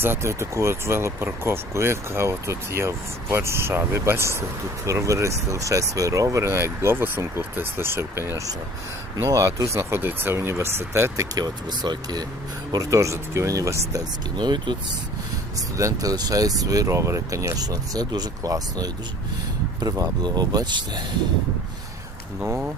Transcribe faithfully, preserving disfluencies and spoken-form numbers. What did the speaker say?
Взяти таку от велопарковку, яка отут є в Варшаві. Бачите, тут роверисти лишають свої ровери, навіть глобусумку хтось лишив, звісно. Ну, а тут знаходиться університет, такий от високий, гуртожитки університетські. Ну і тут студенти лишають свої ровери, звісно. Це дуже класно і дуже привабливо, бачите? Ну,